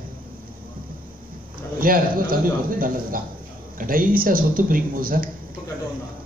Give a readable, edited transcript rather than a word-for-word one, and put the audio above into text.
பிள்ளையாருக்கு தம்பி போகிறது நல்லது தான். கடைசியாக சொத்து பிரிக்கும் போது சார்.